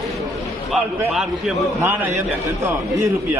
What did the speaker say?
12 રૂપિયા. ના ના, એમ તો 20 રૂપિયા.